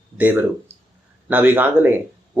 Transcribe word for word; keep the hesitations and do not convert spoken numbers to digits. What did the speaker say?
ದೇವರು. ನಾವೀಗಾಗಲೇ.